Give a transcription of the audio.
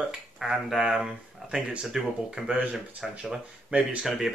And I think it's a doable conversion potentially. Maybe it's going to be a